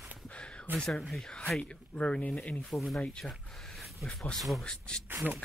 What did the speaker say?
I always don't really hate ruining any form of nature if possible. It's just not.